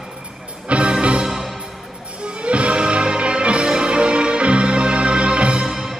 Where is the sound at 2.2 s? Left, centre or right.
Right.